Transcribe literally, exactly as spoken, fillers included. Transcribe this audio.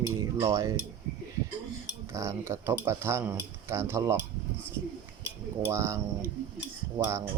มีรอย การกระทบกระทั่งการถลอก วาง วาง